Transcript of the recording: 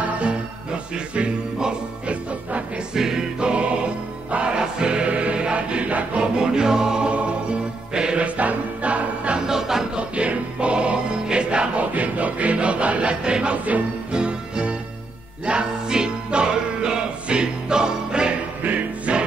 Nos hicimos estos trajecitos para hacer allí la comunión, pero están tardando tanto tiempo que estamos viendo que nos dan la extrema unción. La, si, do, si, do, re, mi, sol.